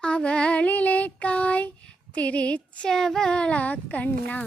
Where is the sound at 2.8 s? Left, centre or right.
Centre; by 4.1 s left.